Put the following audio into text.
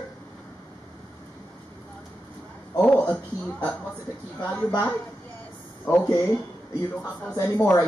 Oh, a key, was it a key value bag? Yes. Okay, you don't have those anymore, I